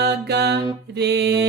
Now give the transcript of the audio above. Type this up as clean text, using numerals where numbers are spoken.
Ga, re.